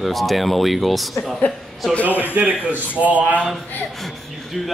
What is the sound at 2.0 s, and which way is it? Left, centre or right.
Speech, left.